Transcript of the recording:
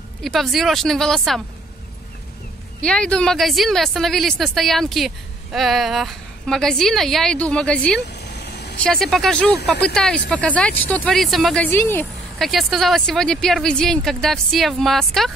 И по взъерошенным волосам. Я иду в магазин, мы остановились на стоянке магазина. Я иду в магазин. Сейчас я покажу, попытаюсь показать, что творится в магазине. Как я сказала, сегодня первый день, когда все в масках.